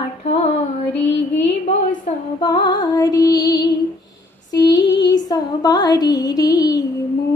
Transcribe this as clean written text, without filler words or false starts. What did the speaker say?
ଠରିବ ସବାରି, ସେଇ ସବାରିରେ।